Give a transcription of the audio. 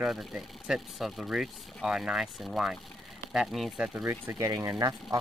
Sure that the tips of the roots are nice and white. That means that the roots are getting enough